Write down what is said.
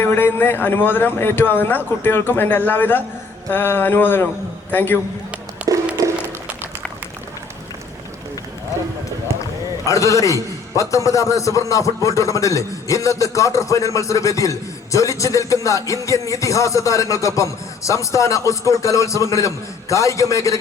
ഇവിടെ ഇന്ന് അനുമോദനം ഏറ്റുവാങ്ങുന്ന കുട്ടികൾക്കും എന്റെ എല്ലാവിധ അനുമോദനവും. Thank you. അടുത്തതായി 19ാമത് സുവർണ ഫുട്ബോൾ ടൂർണമെന്റിൽ ഇന്നത്തെ ക്വാർട്ടർ ഫൈനൽ മത്സരവേദിയിൽ ജ്വലിച്ചു നിൽക്കുന്ന ഇന്ത്യൻ ഇതിഹാസ താരങ്ങൾക്കൊപ്പം സംസ്ഥാന സ്കൂൾ കലോത്സവങ്ങളിലും കായിക മേഖല.